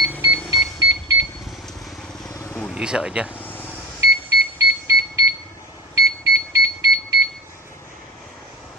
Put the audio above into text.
Ui, dữ sợ chưa.